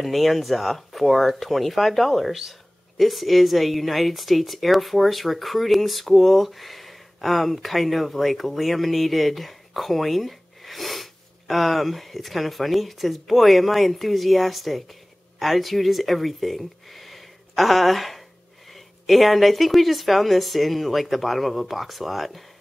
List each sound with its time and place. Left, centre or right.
0.0 s a woman's voice: centre